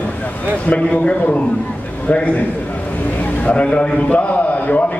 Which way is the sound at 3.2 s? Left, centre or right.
Left.